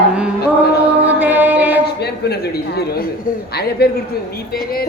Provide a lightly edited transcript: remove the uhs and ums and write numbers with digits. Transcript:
లక్ష్మి అనుకున్నారు చూడు ఇన్ని రోజులు. ఆయన పేరు గుర్తుంది, మీ పేరే.